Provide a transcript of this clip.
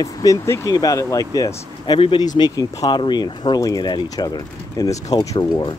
I've been thinking about it like this. Everybody's making pottery and hurling it at each other in this culture war.